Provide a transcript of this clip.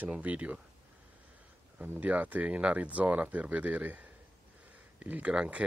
In un video andiate in Arizona per vedere il Grand Canyon.